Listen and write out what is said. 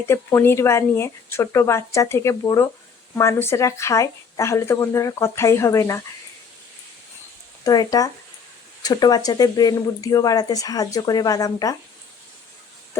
পনির বানিয়ে ছোট বাচ্চা থেকে বড় মানুষেরা খায়, তাহলে তো বন্ধুরা কথাই হবে না। তো এটা ছোট বাচ্চাদের ব্রেন বুদ্ধিও বাড়াতে সাহায্য করে বাদামটা। তো।